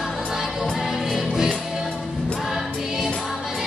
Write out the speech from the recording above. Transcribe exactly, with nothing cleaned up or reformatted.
Like a wagon wheel, rock me, mama.